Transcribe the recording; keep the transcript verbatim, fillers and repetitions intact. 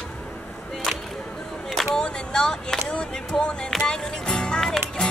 내리는 눈을 보는 너의 눈을 보는 나의 눈이 위아래로.